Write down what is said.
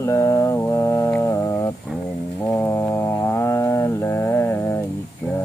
Salawatullah alaika.